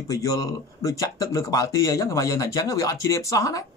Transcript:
ពយល់ដូចចាក់ទឹកលើក្បាលទាអញ្ចឹង ខ្មែរយើងថាអញ្ចឹង វាអត់ជ្រាបសោះណា។